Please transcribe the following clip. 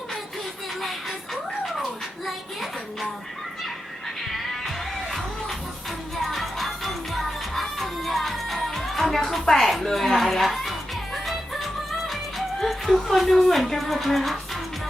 อันเนี้ยคือแปลกเลยอะอันเนี้ย ทุกคนดูเหมือนกันหมดเลย